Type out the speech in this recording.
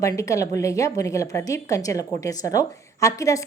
బండికల్ల Bullayya, Bonigala Pradeep, కంచెల Koteswararao, Akkidas.